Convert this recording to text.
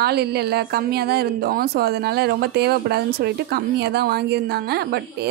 ஆள் இல்லைல்ல, கம்மியாக தான் இருந்தோம். ஸோ அதனால் ரொம்ப தேவைப்படாதுன்னு சொல்லிட்டு கம்மியாக தான் வாங்கியிருந்தாங்க. பட்.